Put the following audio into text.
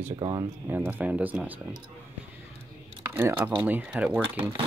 Music on, and the fan does not spin. And I've only had it working.